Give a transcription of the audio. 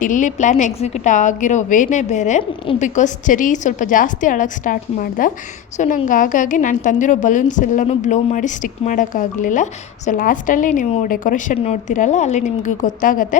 ಇಲ್ಲಿ plan execute ಆಗಿರೋ ವೇನೇ ಬೇರೆ, because cherry ಸ್ವಲ್ಪ ಜಾಸ್ತಿ ಅಳಕ್ಕೆ ಸ್ಟಾರ್ಟ್ ಮಾಡ್ದೆ. ಸೊ ನಂಗೆ ಹಾಗಾಗಿ ನಾನು ತಂದಿರೋ ಬಲೂನ್ಸ್ ಎಲ್ಲನೂ ಬ್ಲೋ ಮಾಡಿ ಸ್ಟಿಕ್ ಮಾಡೋಕ್ಕಾಗಲಿಲ್ಲ. ಸೊ ಲಾಸ್ಟಲ್ಲಿ ನೀವು ಡೆಕೋರೇಷನ್ ನೋಡ್ತೀರಲ್ಲ, ಅಲ್ಲಿ ನಿಮ್ಗೆ ಗೊತ್ತಾಗತ್ತೆ.